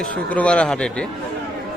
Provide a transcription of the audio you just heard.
শুক্রবারের হাট এটি।